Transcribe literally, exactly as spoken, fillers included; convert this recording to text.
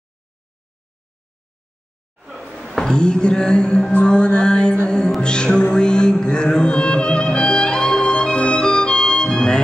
Igrajmo najlepšu igru.